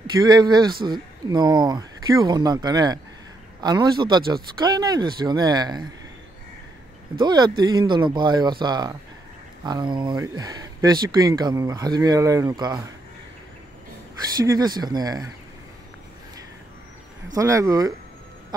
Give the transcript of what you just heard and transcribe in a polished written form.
QFS の Q フォンなんかね、あの人たちは使えないですよね。どうやってインドの場合はさ、 basic income 始められるのか、不思議ですよね。とにかく。